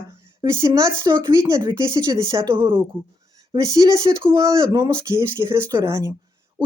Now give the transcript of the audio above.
18 квітня 2010 року. Весілля святкували в одному з київських ресторанів.